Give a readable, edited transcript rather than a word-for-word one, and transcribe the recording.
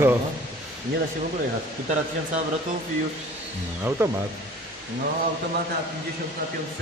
No. Nie da się w ogóle jechać. 1500 obrotów i już. No, automat. No, automata 50 na 5.